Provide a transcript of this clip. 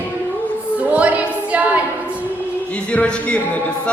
Зорі сяють. І зірочки в небі.